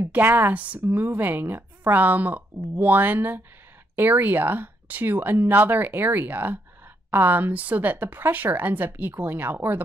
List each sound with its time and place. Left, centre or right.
0.1 s speech: right